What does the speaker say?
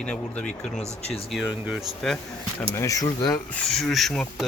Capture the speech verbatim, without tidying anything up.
Yine burada bir kırmızı çizgi ön göğüste. Hemen şurada sürüş modda.